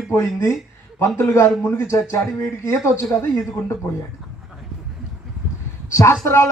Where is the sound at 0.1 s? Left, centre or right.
Left.